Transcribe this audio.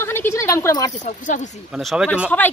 ওখানে কিছু না, এরকম করে মারছে সব ঘুষাঘুষি। মানে সবাইকে। সবাই।